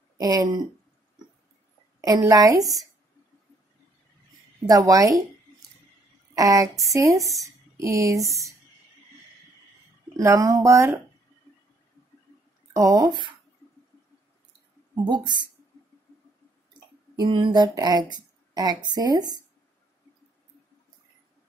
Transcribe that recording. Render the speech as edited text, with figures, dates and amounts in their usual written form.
And analyze. The y axis is number of books in that axis.